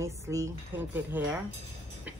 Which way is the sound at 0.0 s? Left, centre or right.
Centre.